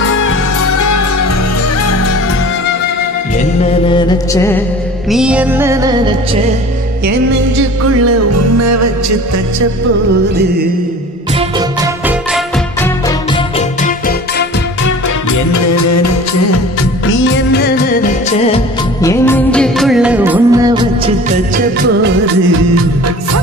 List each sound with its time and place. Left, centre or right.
0.2 s music: left
3.6 s music: centre
7.9 s music: right
15.5 s music: left
19.0 s music: centre